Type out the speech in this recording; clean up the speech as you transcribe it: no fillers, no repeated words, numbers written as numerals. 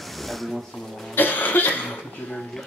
Every once in a while. Put your